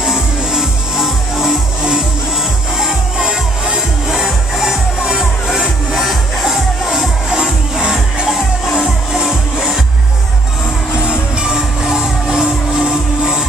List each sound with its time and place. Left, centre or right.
0.0 s music: centre
1.8 s music: centre
5.5 s music: centre
11.0 s music: right